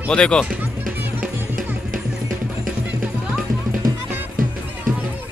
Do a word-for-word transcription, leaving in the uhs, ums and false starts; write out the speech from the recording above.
वो देखो।